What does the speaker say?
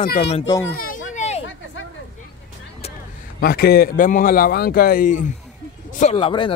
Tormentón. Más que vemos a la banca y solo la Brenda.